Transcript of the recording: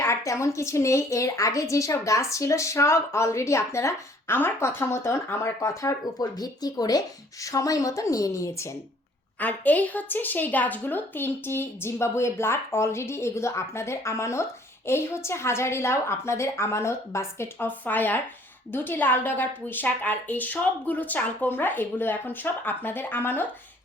আর তেমন কিছু নেই। এর আগে যেসব গাছ ছিল সব অলরেডি আপনারা আমার কথা মতন, আমার কথার উপর ভিত্তি করে সময় মতন নিয়ে নিয়েছেন। আর এই হচ্ছে সেই গাছগুলো, তিনটি Zimbabwe black, already এগুলো আপনাদের আমানত। এই হচ্ছে হাজারি লাউ, আপনাদের আমানত, basket of fire, দুটি লাল ডগার পুঁইশাক, আর এই সবগুলো চাল কুমড়া, এগুলো এখন সব আপনাদের আমানত।